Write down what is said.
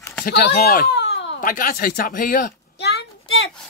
即刻開，大家一齊集氣啊！